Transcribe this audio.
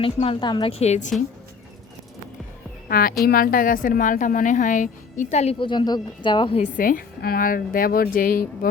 অনেক মালটা আমরা খেয়েছি। এই মালটা গাছের মালটা মনে হয় ইতালি পর্যন্ত যাওয়া হয়েছে। আমার দেবর যেই।